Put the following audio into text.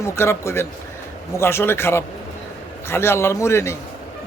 মুখ খারাপ কইবেন, মুখ আসলে খারাপ, খালি আল্লাহর মরে নেই।